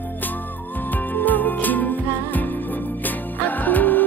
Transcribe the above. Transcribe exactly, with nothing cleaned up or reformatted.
Mungkinkah aku